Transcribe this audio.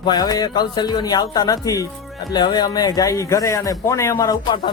ભાઈ, હવે એ કૌશલ્યોની આવતા નથી, એટલે હવે અમે જઈ ઘરે અને ફોન અમારા ઉપાડતા.